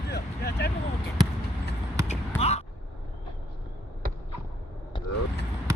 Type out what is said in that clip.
내가 짧은 거 볼게.